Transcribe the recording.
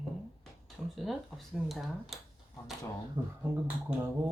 점수는 없습니다. 빵점. 황금 토큰하고.